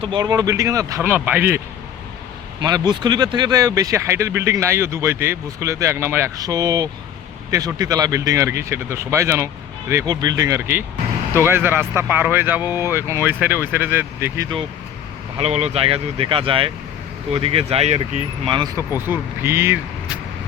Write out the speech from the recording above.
তো বড় বড় বিল্ডিং ধারণার বাইরে, মানে বুর্জ খলিফার থেকে তো বেশি হাইটের বিল্ডিং নাইও দুবাইতে। বুর্জ খলিফাতে এক নম্বর 163 তলা বিল্ডিং আর কি, সেটা তো সবাই জানো, রেকর্ড বিল্ডিং আর কি। তো গাইজ রাস্তা পার হয়ে যাব এখন ওই সাইডে যে দেখি তো ভালো ভালো জায়গা যদি দেখা যায় তো ওদিকে যাই আর কি। মানুষ তো প্রচুর ভিড়।